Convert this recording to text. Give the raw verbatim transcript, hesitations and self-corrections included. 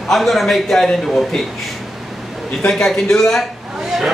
I'm gonna make that into a peach. You think I can do that? Sure.